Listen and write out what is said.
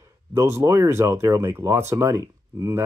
Those lawyers out there will make lots of money.